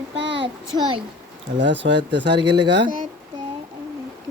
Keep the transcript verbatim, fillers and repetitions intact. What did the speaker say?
পাঁচ ছয়। আলা ছয়ের চার গেলে গা। সাত।